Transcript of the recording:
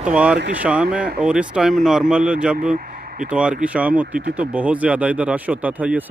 इतवार की शाम है और इस टाइम नॉर्मल जब इतवार की शाम होती थी तो बहुत ज़्यादा इधर रश होता था। ये।